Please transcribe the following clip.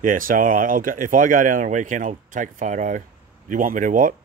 Yeah, so all right, I'll go, if I go down on the weekend, I'll take a photo. You want me to what?